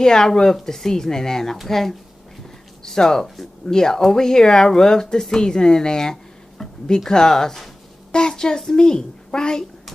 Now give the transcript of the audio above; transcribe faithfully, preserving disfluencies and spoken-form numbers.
Here I rub the seasoning in, okay? So, yeah, over here I rub the seasoning in because that's just me, right?